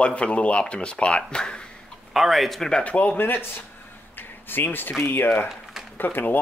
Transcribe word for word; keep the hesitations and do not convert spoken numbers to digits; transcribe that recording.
Plug for the little Optimus pot. All right, it's been about twelve minutes. Seems to be uh, cooking along.